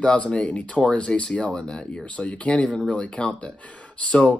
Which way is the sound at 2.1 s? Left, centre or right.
Left.